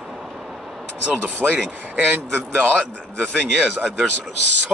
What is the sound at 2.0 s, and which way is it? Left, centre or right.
A man's voice, right.